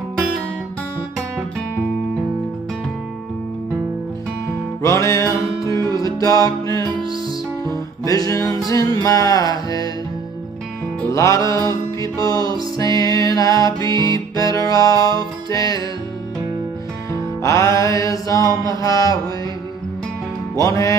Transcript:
Running through the darkness, visions in my head. A lot of people saying I'd be better off dead. Eyes on the highway, one hand.